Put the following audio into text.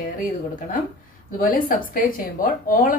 Share ചെയ്ത് കൊടുക്കണം. അതുപോലെ സബ്സ്ക്രൈബ് ചെയ്യുമ്പോൾ ഓൾ.